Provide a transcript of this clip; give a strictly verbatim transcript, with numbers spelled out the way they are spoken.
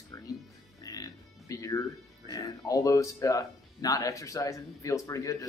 Cream and beer and all those, uh, not exercising feels pretty good.